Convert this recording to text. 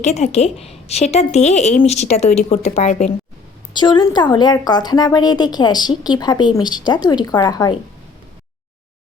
থাকে সেটা দিয়ে এই মিষ্টিটা তৈরি করতে পারবেন। চলুন তাহলে আর কথা না বাড়িয়ে দেখে আসি কিভাবে এই মিষ্টিটা তৈরি করা হয়।